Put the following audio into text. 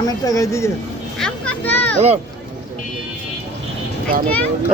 টাকা এদিকে। হ্যালো।